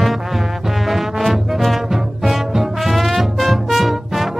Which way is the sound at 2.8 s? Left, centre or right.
Centre.